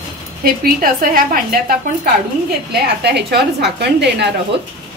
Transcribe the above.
हे पीठ असं ह्या भांड्यात आपण काढून घेतलंय. आता ह्याच्यावर झाकण देणार आहोत.